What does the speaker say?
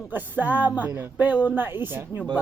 Kasama. Pero naisip nyo ba?